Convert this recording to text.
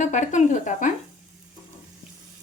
परतून घेऊ आपण.